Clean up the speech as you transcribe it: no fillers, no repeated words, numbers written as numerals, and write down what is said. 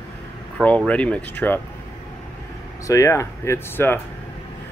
Crawl Ready Mix truck. So yeah, it's